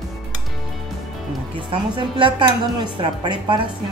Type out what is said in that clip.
Aquí estamos emplatando nuestra preparación.